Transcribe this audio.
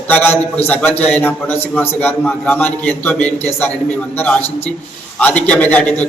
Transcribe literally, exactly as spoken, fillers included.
కొత్తగా ఇప్పుడు సర్పంచ్ అయిన పొడ శ్రీనివాస్ గారు మా గ్రామానికి ఎంతో మేలు చేస్తారని మేమందరూ ఆశించి ఆధిక్య మెజార్టీతో.